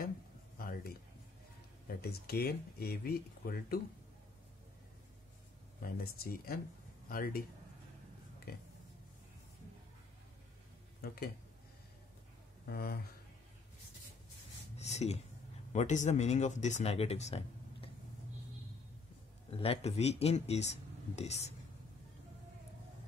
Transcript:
RD, that is gain AV equal to minus GM RD. Okay. See, what is the meaning of this negative sign? Let V in is this.